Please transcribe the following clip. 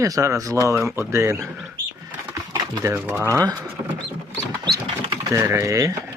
І зараз ловимо один, два, три.